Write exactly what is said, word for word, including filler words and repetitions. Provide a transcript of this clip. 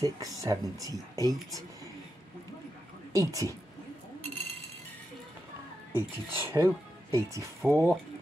Six, seventy-eight, eighty, eighty-two, eighty-four.